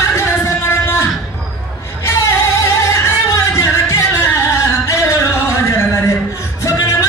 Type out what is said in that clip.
Jara Sangaranga. Ayiwa Jara kɛla, ayiwa Jara la dɛ. Fokana.